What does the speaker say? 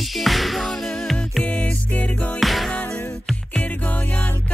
Kergolõ, kes kergo jalalõ, kergo jalka.